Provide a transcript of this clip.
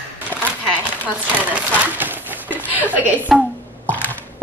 Okay, let's try this one. Okay.